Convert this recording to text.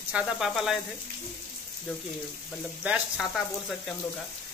छाता पापा लाए थे, जो कि मतलब बेस्ट छाता बोल सकते हैं हम लोग का।